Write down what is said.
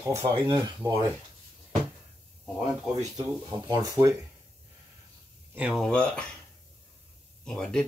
Trop farineux. Bon allez, on improvise tout, on prend le fouet et on va.